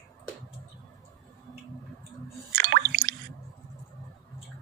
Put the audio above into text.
(no speech)